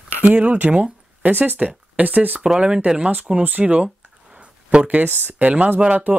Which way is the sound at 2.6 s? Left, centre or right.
Right.